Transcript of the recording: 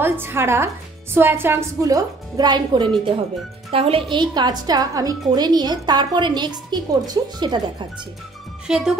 ছাড়া soya চাংসগুলো grind করে নিতে হবে। তাহলে এই কাজটা আমি করে নিয়ে তারপরে নেক্সট কি করছি সেটা দেখাচ্ছি। সেদ্ধ।